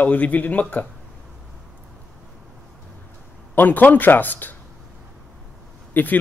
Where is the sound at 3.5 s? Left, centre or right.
Left.